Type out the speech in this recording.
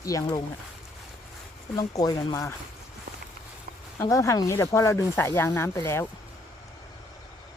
เอียงลงเนี่ย ก็ต้องโกยมันมา มันก็ต้องทำอย่างนี้เดี๋ยวเพราะเราดึงสายยางน้ำไปแล้ว